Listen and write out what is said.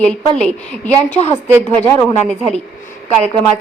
येलपल्ले यांच्या हस्ते ध्वजारोहणाने झाली. कार्यक्रमाचे.